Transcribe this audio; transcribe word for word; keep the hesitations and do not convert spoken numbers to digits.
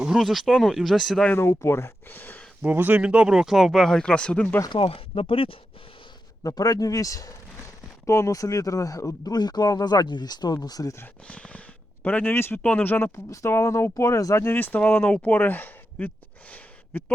Грузиш тону і вже сідає на упори. Бо возив міндобриво, клав бега якраз один бег клав наперед, на передню вісь тонну селітри, другий клав на задню вісь тонну селітри. Передня вісь від тони вже ставала на упори, задня вісь ставала на упори від, від.